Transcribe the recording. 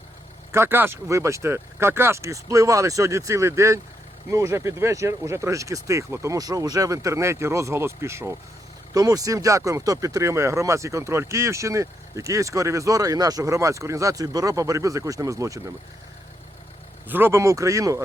Вибачте, какашки спливали сьогодні цілий день. Ну, вже під вечір вже трошечки стихло, тому що вже в інтернеті розголос пішов. Тому всім дякуємо, хто підтримує громадський контроль Київщини і київського ревізора, і нашу громадську організацію Бюро по боротьбі з екологічними злочинами. Зробимо Україну.